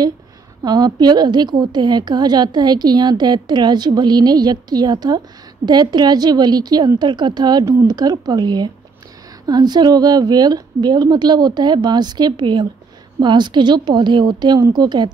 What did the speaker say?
पेड़ अधिक होते हैं। कहा जाता है कि यहाँ दैत्यराज बलि ने यज्ञ किया था। दैत्यराज बलि की अंतरकथा ढूंढकर पढ़िए। आंसर होगा वेड़। वेड़ मतलब होता है बांस के पेड़, बांस के जो पौधे होते हैं उनको कहते।